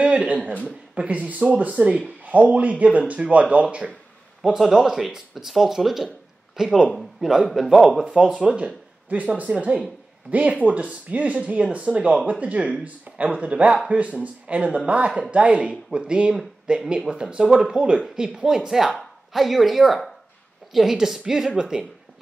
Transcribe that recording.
In him because he saw the city wholly given to idolatry. What's idolatry? It's false religion. People are, involved with false religion. Verse number 17. Therefore disputed he in the synagogue with the Jews and with the devout persons, and in the market daily with them that met with him. So what did Paul do? He points out, hey, you're in error. He disputed with them.